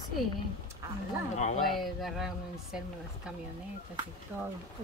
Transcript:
Sí, puede agarrar uno enfermo las camionetas y todo.